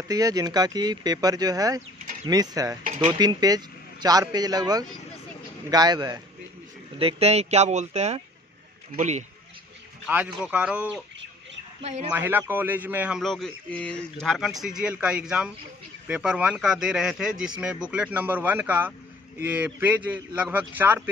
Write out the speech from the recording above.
है जिनका कि पेपर जो है मिस है, 2-3 पेज 4 पेज लगभग गायब है। देखते हैं क्या बोलते हैं, बोलिए। आज बोकारो महिला कॉलेज में हम लोग झारखंड CGL का एग्ज़ाम पेपर 1 का दे रहे थे, जिसमें बुकलेट नंबर 1 का ये पेज लगभग 4 पेज।